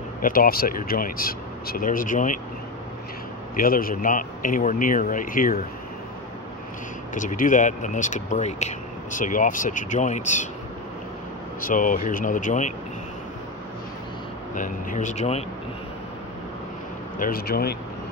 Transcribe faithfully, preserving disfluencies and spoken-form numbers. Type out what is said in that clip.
You have to offset your joints. So there's a joint. The others are not anywhere near right here, because if you do that, then this could break. So you offset your joints. So here's another joint. Then here's a joint. There's a joint.